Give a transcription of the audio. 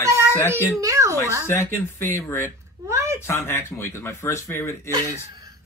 I already knew. My second favorite What? Tom Hanks movie, because my first favorite is.